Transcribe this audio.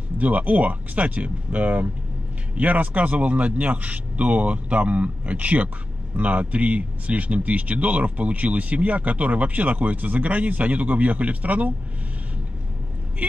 Дела. О, кстати, я рассказывал на днях, что там чек на 3 с лишним тысячи долларов получила семья, которая вообще находится за границей, они только въехали в страну. И